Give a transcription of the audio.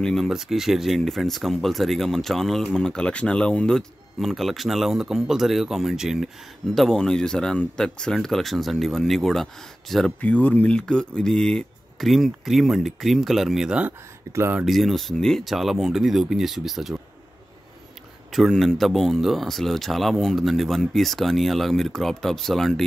మెంబర్స్కి షేర్ చేయండి ఫ్రెండ్స్. కంపల్సరీగా మన ఛానల్, మన కలెక్షన్ ఎలా ఉందో కంపల్సరీగా కామెంట్ చేయండి. ఎంత బాగున్నాయి చూసారా, అంత ఎక్సలెంట్ కలెక్షన్స్ అండి ఇవన్నీ కూడా. చూసారా, ప్యూర్ మిల్క్, ఇది క్రీమ్ అండి, క్రీమ్ కలర్ మీద ఇట్లా డిజైన్ వస్తుంది, చాలా బాగుంటుంది. ఇది ఓపెన్ చేసి చూపిస్తా చూడండి ఎంత బాగుందో అసలు, చాలా బాగుంటుందండి. వన్ పీస్ కానీ అలాగే మీరు క్రాప్ టాప్స్ అలాంటి.